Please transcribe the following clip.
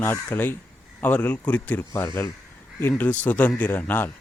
நாட்களை அவர்கள் குறித்திருப்பார்கள். இன்று சுதந்திர நாள்.